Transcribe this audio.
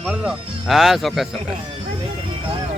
હા, ચોક્કસ ચોક્કસ.